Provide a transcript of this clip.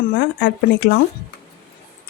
நம்ம ஆட் பண்ணிக்கலாம்.